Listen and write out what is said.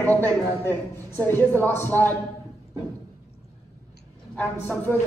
Thing right there. So here's the last slide. Some further